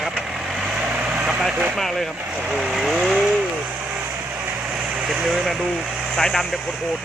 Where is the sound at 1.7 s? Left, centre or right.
Centre.